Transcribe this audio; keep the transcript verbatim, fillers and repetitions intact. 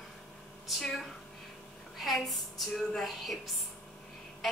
Two hands to the hips.